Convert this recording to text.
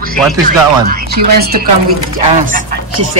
What is that one? She wants to come with us. She said.